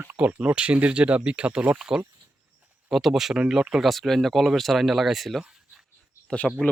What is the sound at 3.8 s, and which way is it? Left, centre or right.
Speech, centre.